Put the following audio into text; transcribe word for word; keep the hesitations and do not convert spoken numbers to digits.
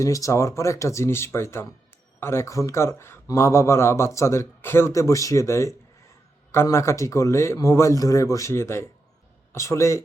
জিনিস চাওয়ার পরে একটা জিনিস পাইতাম। আর এখনকার মা বাবারা বাচ্চাদের খেলতে বসিয়ে দেয়, কান্নাকাটি করলে মোবাইল ধরে বসিয়ে দেয়। আসলে।